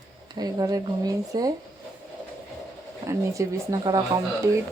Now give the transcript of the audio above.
এই ঘরে ঘুমিয়েছে, আর নিচে বিছনা করা কমপ্লিট।